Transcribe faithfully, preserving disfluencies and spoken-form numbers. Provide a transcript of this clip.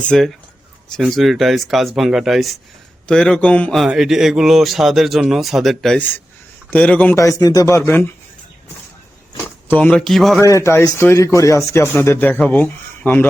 আছে century tiles, কাঁচ ভাঙ্গা টাইলস। তো এরকম এটি এগুলো ছাদের জন্য, ছাদের টাইলস। তো এরকম টাইলস নিতে পারবেন। তো আমরা কিভাবে টাইলস তৈরি করি আজকে আপনাদের দেখাবো আমরা।